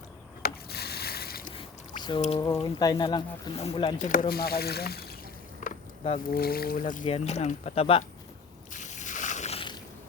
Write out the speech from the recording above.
So, hintayin na lang natin umulan siguro mga kaibigan bago lagyan ng pataba.